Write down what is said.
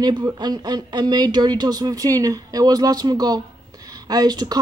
In May 30, 2015. It was last time ago. I used to.